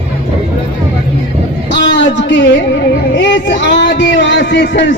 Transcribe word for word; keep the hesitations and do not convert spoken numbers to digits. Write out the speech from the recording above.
आज के इस आदिवासी।